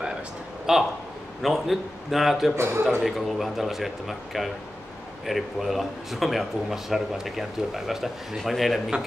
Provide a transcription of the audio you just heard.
Työpäivästä. No nyt nämä työpäivät on tällä viikolla ollut vähän tällaisia, että mä käyn eri puolilla Suomea puhumassa sarjakuvan tekijän työpäivästä. Mä olin eilen.